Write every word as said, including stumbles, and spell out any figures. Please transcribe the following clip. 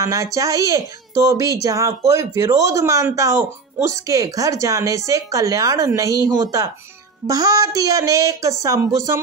चाहिए, तो भी जहाँ कोई विरोध मानता हो उसके घर जाने से कल्याण नहीं होता। भांति अनेक शंभु।